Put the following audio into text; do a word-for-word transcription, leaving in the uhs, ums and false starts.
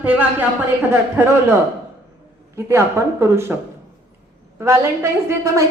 ठेवा की आपण एखादं ठरवलं की ते आपण करू शकतो. व्हॅलेंटाईन्स डे तर माहिती.